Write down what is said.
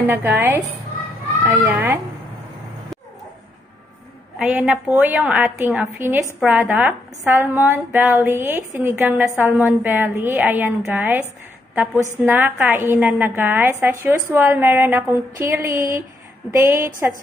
Na guys. Ayan. Ayan na po yung ating finished product. Salmon belly. Sinigang na salmon belly. Ayan guys. Tapos na, kainan na guys. As usual, meron akong chili, dates, at